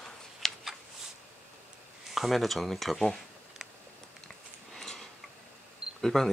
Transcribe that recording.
카메라 전원을 켜고 일반